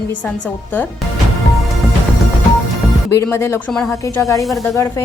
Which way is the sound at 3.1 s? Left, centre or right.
Left.